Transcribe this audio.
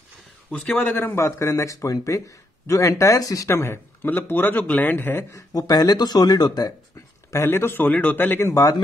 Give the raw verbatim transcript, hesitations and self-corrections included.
उसके बाद अगर हम बात करें नेक्स्ट पॉइंट पे, जो एंटायर सिस्टम है, मतलब पूरा जो ग्लैंड है वो पहले तो सॉलिड होता है, पहले तो सॉलिड होता है, लेकिन बाद में।